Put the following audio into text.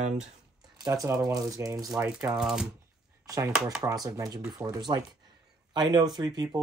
And that's another one of those games like Shining Force Cross I've mentioned before. There's like, I know 3 people.